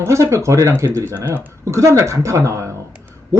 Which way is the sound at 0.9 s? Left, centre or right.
Right.